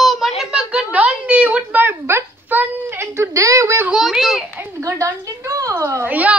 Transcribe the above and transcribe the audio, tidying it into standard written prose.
My name is Gadandi with my best friend, and today we're going to and Gadandi too. Yeah,